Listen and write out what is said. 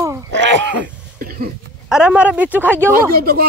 अरे मारे बिच्छू खा गयो वो।